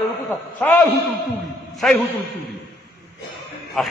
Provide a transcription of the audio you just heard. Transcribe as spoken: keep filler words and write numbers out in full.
Saya hutul tuli, saya hutul tuli.